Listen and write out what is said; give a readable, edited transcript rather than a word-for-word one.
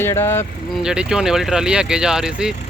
جیہڑی جھونے والی ٹرالی اگے جا رہی سی۔